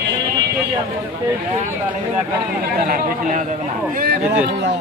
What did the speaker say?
এই যে।